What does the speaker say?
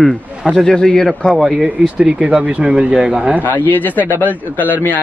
अच्छा, जैसे ये रखा हुआ ये इस तरीके का भी इसमें मिल जाएगा है। हाँ, ये जैसे डबल कलर में।